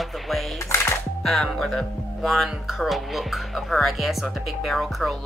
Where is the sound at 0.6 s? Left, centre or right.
Left.